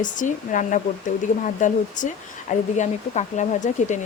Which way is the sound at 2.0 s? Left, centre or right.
Left.